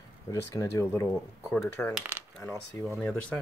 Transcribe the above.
We're just going to do a little quarter turn, and I'll see you on the other side.